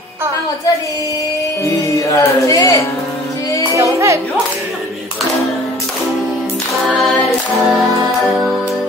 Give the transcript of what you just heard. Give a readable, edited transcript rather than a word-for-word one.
看我这里，一二三，脚太快乐。